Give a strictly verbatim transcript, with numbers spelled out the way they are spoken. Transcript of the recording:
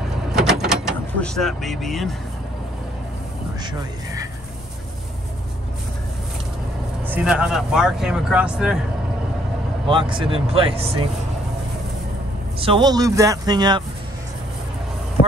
I'll push that baby in. I'll show you here. See now how that bar came across there? Locks it in place, see? So we'll lube that thing up.